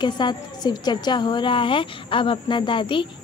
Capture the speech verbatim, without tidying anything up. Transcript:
के साथ शिव चर्चा हो रहा है। अब अपना दादी।